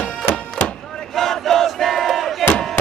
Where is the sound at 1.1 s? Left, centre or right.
Centre.